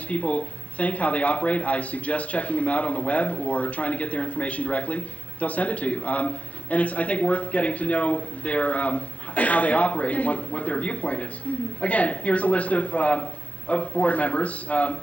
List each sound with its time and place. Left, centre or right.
0.1 s speech: left